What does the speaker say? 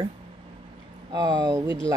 With